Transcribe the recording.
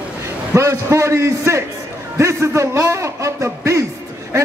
Verse 46. This is the law of the beast and